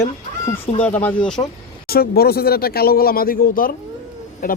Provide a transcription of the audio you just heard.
খুব সুন্দর একটা মাদি দর্শক। দর্শক, বড় সাইজের একটা কালো গলা মাদি কবুতর। এটা।